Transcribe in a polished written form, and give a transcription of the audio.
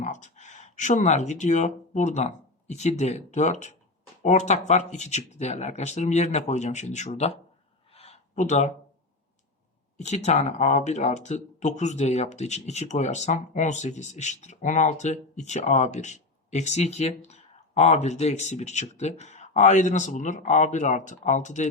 16. Şunlar gidiyor. Buradan 2D 4. Ortak fark 2 çıktı değerli arkadaşlarım. Yerine koyacağım şimdi şurada. Bu da 2 tane A1 artı 9D yaptığı için 2 koyarsam 18 eşittir 16. 2A1 eksi 2. A1 de eksi 1 çıktı. A7 nasıl bulunur? A1 artı 6D.